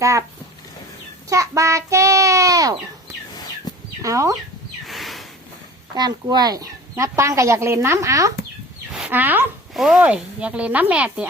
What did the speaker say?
กับ ชะบาแก้ว เอา ก้านกล้วยนับตังก็อยากเล่นน้ำเอา โอ้ย อยากเล่นน้ำแม่ติ